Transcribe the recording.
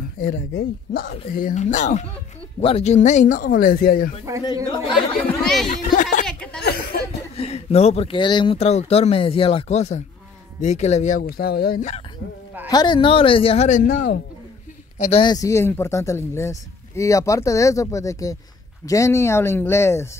Era gay. No, le decía, no. What your name? No, le decía yo. No sabía que estaba diciendo. No, porque él es un traductor, me decía las cosas. Dije que le había gustado. Yo, no. Hare no, le decía, hare no. Entonces sí, es importante el inglés. Y aparte de eso, pues de que Jenny habla inglés.